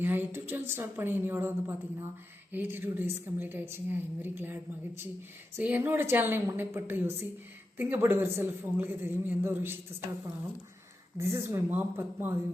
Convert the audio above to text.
என் YouTube channel start பண்ணி என்னையோட வந்து பார்த்தீங்கன்னா 82 டேஸ் கம்ப்ளீட் ஆயிடுச்சுங்க. I am very glad, மகிழ்ச்சி. ஸோ என்னோடய சேனலை முன்னைப்பட்டு யோசி, திங்கப்படுவர் செல்ஃப். உங்களுக்கு தெரியும், எந்த ஒரு விஷயத்தை ஸ்டார்ட் பண்ணாலும். This is my mom Padmavathi.